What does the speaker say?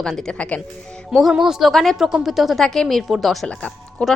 দিতে থাকেন। মুহুর্মুহু স্লোগানে প্রকম্পিত হতে থাকে মিরপুর 10 এলাকা। কোটা।